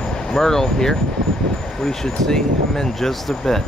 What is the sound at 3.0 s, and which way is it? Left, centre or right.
Speech, centre.